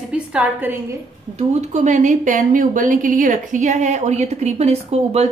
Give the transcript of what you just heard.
Recipe start करेंगे। दूध को मैंने पैन में उबलने के लिए रख लिया है और ये तकरीबन इसको उबल।